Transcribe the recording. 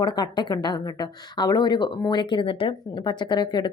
കൂടെ കട്ടയ്ക്കുണ്ടാകും കേട്ടോ. അവളും ഒരു മൂലയ്ക്കിരുന്നിട്ട് പച്ചക്കറിയൊക്കെ എടുക്കും.